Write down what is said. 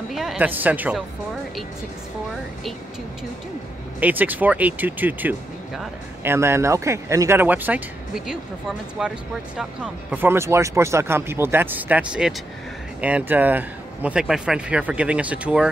That's central. 604-864-8222. 864-8222. You got it. And then, okay. And you got a website? We do. performancewatersports.com. Performancewatersports.com, people. That's it. And I want to thank my friend here for giving us a tour.